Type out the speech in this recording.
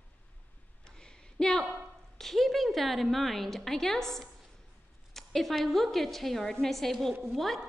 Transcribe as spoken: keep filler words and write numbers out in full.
Now, keeping that in mind, I guess if I look at Teilhard and I say, well, what